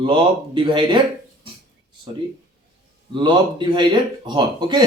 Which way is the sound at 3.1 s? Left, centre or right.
Centre.